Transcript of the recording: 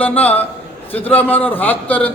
ಸಿದ್ದರಾಮಯ್ಯವ್ರು ಹಾಕ್ತಾರೆ.